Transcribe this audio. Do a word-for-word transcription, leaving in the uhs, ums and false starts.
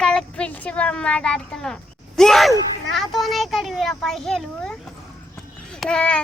పిలిచి మాట్లాడుతున్నాం. నాతోనే కడివిరా పైసలు.